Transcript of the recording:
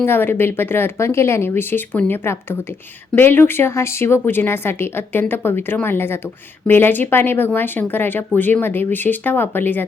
लिंगावर बेलपत्र अर्पण केल्याने विशेष पुण्य प्राप्त होते. बेलवृक्ष हा शिवपूजनासाठी अत्यंत पवित्र मानला जातो. बेलाची पाने भगवान शंकराच्या पूजेमध्ये विशेषतः वापरली जातात.